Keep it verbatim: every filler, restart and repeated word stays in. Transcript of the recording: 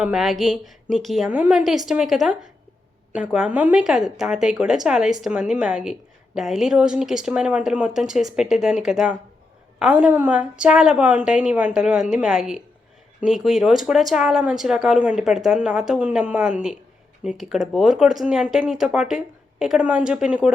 Maggi, నీకు ఈ అమ్మమ్మ అంటే ఇష్టమే కదా? నాకు అమ్మమ్మే కాదు తాతయ్య కూడా చాలా ఇష్టం అంది మ్యాగీ. డైలీ రోజు నీకు ఇష్టమైన వంటలు మొత్తం చేసి పెట్టేదాన్ని కదా. అవునమ్మమ్మ, చాలా బాగుంటాయి నీ వంటలు అంది మ్యాగీ. నీకు ఈరోజు కూడా చాలా మంచి రకాలు వండి పెడతాను, నాతో ఉండమ్మా అంది. నీకు ఇక్కడ బోర్ కొడుతుంది అంటే నీతో పాటు ఇక్కడ మంజు పిన్ని కూడా.